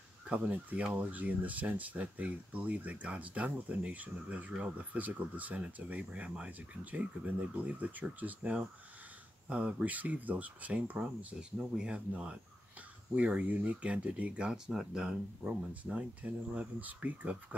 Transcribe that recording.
Covenant theology in the sense that they believe that God's done with the nation of Israel, the physical descendants of Abraham, Isaac, and Jacob, and they believe the church has now received those same promises. No, we have not. We are a unique entity. God's not done. Romans 9, 10, and 11 speak of